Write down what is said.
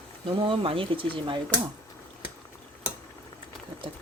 너무 많이 데치지 말고 살짝.